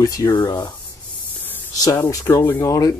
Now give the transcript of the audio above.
With your saddle scrolling on it.